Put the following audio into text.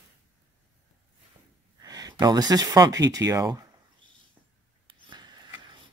No, this is front PTO.